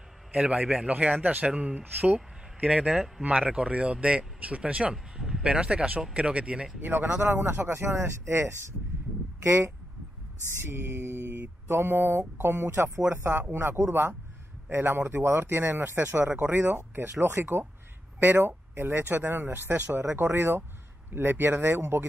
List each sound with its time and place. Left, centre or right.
0.3 s speech: right
2.6 s speech: right
5.1 s a sound: centre
5.4 s speech: right
6.8 s speech: right
7.2 s speech: right
7.7 s speech: right
10.5 s speech: right
11.7 s speech: right
13.2 s speech: right
14.8 s speech: right
18.2 s speech: right
21.1 s speech: right